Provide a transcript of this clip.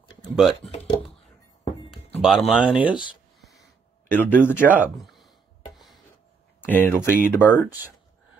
But bottom line is, it'll do the job. And it'll feed the birds.